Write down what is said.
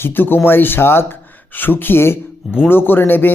ঘৃতকুমারী শাক শুকিয়ে গুঁড়ো করে নেবেন।